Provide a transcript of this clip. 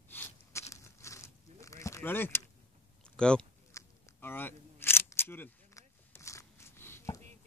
Ready? Go. All right. Shooting.